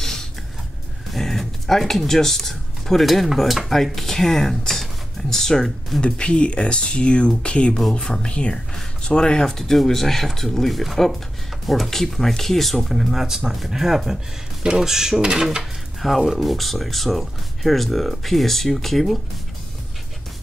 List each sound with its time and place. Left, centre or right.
0.0 s a sound: centre
3.1 s speech: centre
5.9 s speech: left; by 15.6 s centre
16.0 s speech: centre